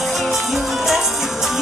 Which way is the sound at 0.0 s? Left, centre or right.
Centre.